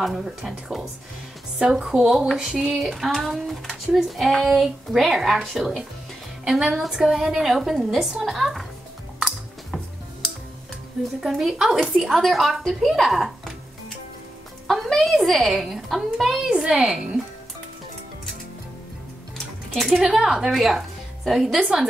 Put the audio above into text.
Of her tentacles. So cool. Was she was a rare actually. And then let's go ahead and open this one up. Who's it gonna be? Oh, it's the other Octopede. Amazing! Amazing! I can't get it out. There we go. So this one's